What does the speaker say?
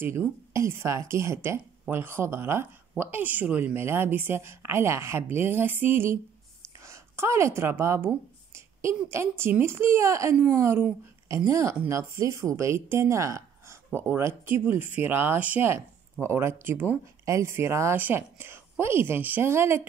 الفاكهة والخضرة وأنشر الملابس على حبل الغسيل. قالت رباب: إن أنت مثلي يا أنوار، أنا أنظف بيتنا وأرتب الفراش، وإذا انشغلت.